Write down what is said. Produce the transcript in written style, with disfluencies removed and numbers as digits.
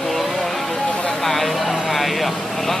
Puro luto ko na tayo, kaya. Ano?